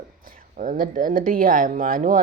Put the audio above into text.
എന്നിട്ട് ഈ അനു.